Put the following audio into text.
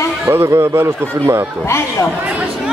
Guarda com'è bello sto filmato. Bello.